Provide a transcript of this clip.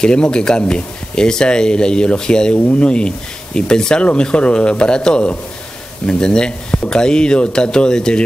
Queremos que cambie. Esa es la ideología de uno y pensar lo mejor para todos, ¿me entendés? Caído, está todo deteriorado.